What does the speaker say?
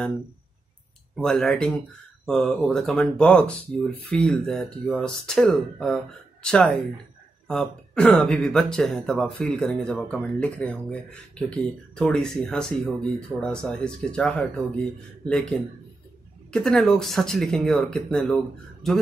And while writing over the comment box, you will feel that you are still a child. आप अभी भी बच्चे हैं, तब आप फील करेंगे जब आप कमेंट लिख रहे होंगे, क्योंकि थोड़ी सी हंसी होगी, थोड़ा सा हिचकिचाहट होगी। लेकिन कितने लोग सच लिखेंगे और कितने लोग जो भी।